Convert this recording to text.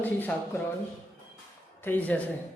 સાફ કરવાનું થઈ જશે.